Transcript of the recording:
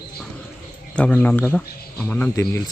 আপনার নাম দাদা? আমার নাম দেবনীল।